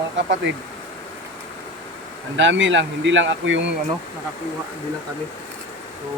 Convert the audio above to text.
Mga kapatid, ang dami lang, hindi lang ako yung ano, nakakuha, hindi lang kami. So,